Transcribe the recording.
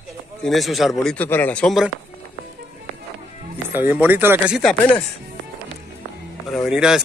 Tiene sus arbolitos para la sombra. Y está bien bonita la casita apenas. Para venir a